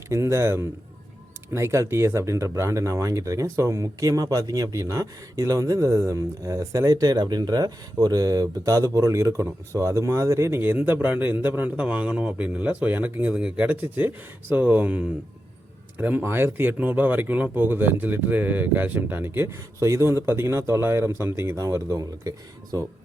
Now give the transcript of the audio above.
இந்த நைக்கால் டிஎஸ் அப்படின்ற பிராண்டு நான் வாங்கிட்டு இருக்கேன். ஸோ முக்கியமாக பார்த்தீங்க அப்படின்னா இதில் வந்து இந்த செலைட்டட் அப்படின்ற ஒரு தாது பொருள் இருக்கணும். ஸோ அது மாதிரி நீங்கள் எந்த பிராண்டு தான் வாங்கணும் அப்படின்னு இல்லை. ஸோ எனக்கு இங்கே இதுங்க கிடச்சிச்சு. ஸோ 1800 ரூபா வரைக்கும்லாம் போகுது 5 litre calcium tonic. So இது வந்து பார்த்திங்கன்னா 900 சம்திங் தான் வருது உங்களுக்கு. ஸோ.